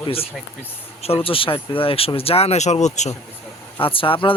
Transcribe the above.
Piece. 60 piece. সর্বোচ্চ 60 piece, 100 piece যা নেয় সর্বোচ্চ। আচ্ছা, আপনাদের।